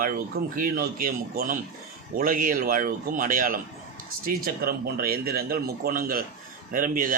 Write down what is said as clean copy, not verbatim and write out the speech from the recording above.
வாழ்வுக்கும், கீழ்நோக்கிய முக்கோணம் உலகியல் வாழ்வுக்கும் அடையாளம். ஸ்ரீசக்கரம் போன்ற எந்திரங்கள் முக்கோணங்கள் நிரம்பியதாக.